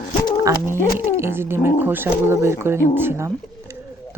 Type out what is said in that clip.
আমি এই যে ডিমের খোসাগুলো বের করে নিচ্ছিলাম।